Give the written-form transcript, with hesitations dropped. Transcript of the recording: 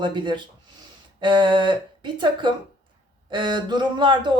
Olabilir. Bir takım durumlarda.